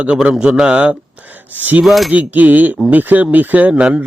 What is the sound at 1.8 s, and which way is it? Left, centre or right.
Speech, centre.